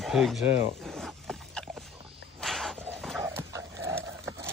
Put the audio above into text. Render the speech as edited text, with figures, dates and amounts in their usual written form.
Pigs out.